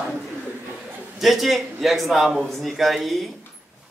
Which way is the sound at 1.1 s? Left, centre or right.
Centre.